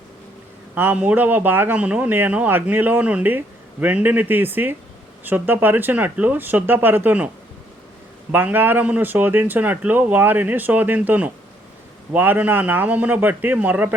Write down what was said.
ఆ మూడవ భాగమును నేను అగ్నిలో నుండి వెండిని తీసి శుద్ధపరచినట్లు శుద్ధపరతును. బంగారమును శోధించునట్లు వారిని శోధింతును. వారు నా నామమును బట్టి మొర్ర.